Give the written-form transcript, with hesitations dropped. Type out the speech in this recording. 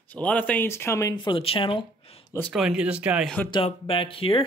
So a lot of things coming for the channel. Let's go ahead and get this guy hooked up back here.